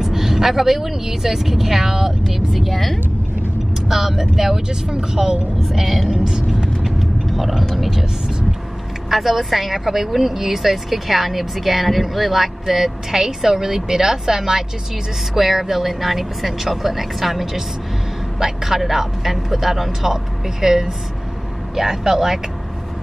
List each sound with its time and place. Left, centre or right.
0.0 s a woman's voice: centre
3.9 s a woman's voice: centre
4.6 s speech: right
5.7 s a woman's voice: centre
6.8 s vehicle: centre
7.7 s speech: centre
9.1 s a woman's voice: centre
15.3 s a woman's voice: centre
20.1 s a woman's voice: centre